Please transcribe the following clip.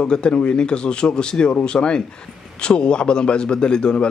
Gatan wey ninkastoo suuqa sidii hore uusan ahayn, suuq wax badan baa isbedeli doona.